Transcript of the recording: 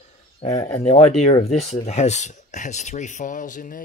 And the idea of this, it has three files in there.